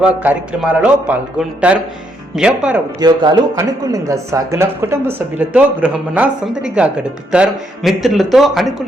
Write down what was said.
కార్యక్రమాలలో పాల్గొంటారు. వ్యాపార ఉద్యోగాలు అనుకూలంగా సాగున. కుటుంబ సభ్యులతో గృహమున సందడిగా గడుపుతారు. మిత్రులతో అనుకూల.